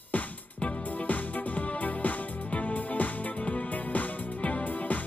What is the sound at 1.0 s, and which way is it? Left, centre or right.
Music, left.